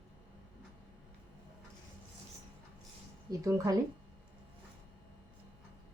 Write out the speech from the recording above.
इथून खाली.